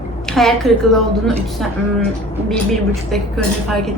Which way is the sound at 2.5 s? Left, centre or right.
Centre.